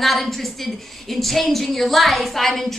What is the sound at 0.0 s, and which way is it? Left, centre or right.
A woman's voice, centre.